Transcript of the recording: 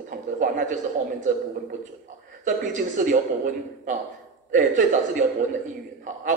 统的话，那就是后面这部分不准哦。这毕竟是刘伯温啊，最早是刘伯温的议员哈啊。